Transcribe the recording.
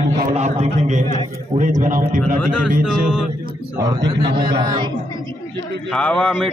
मुकाबला आप देखेंगे उरेज बनाम टिपराटी के बीच और देखना होगा। हवा में।